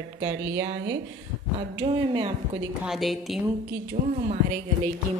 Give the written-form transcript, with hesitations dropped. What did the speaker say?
कर लिया है। अब जो है मैं आपको दिखा देती हूँ कि जो हमारे गले की।